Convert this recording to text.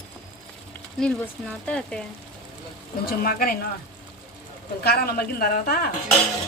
నీళ్ళు పోస్తున్నావు అయితే. కొంచెం మగ్గనైనా, కొంచెం కారంలో మగ్గిన తర్వాత.